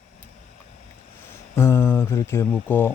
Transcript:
그렇게 묻고.